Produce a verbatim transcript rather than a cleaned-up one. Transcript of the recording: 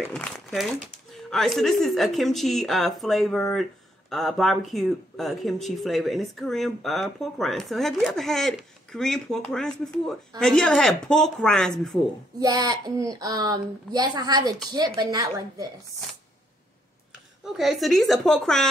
Okay. All right, so this is a kimchi uh, flavored uh, barbecue uh, kimchi flavor, and it's Korean uh, pork rinds. So have you ever had Korean pork rinds before? Um, have you ever had pork rinds before? Yeah, and, um, yes, I have the chip, but not like this. Okay, so these are pork rinds.